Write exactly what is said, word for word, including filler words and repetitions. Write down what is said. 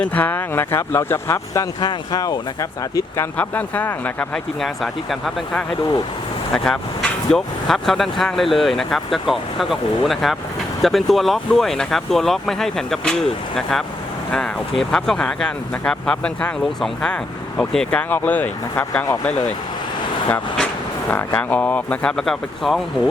ดินทางนะครับ เราจะพับด้านข้างเข้านะครับ สาธิตการพับด้านข้างนะครับ ให้ทีมงานสาธิตการพับด้านข้างให้ดูนะครับ ยกพับเข้าด้านข้างได้เลยนะครับ จะเกาะเข้ากับหูนะครับ จะเป็นตัวล็อกด้วยนะครับ ตัวล็อกไม่ให้แผ่นกระพือนะครับอ่าโอเค พับเข้าหากันนะครับ พับด้านข้างลงสองข้างโอเคกางออกเลยนะครับกางออกได้เลย ครับ อ่ากางออกนะครับ แล้วก็ไปคล้องหู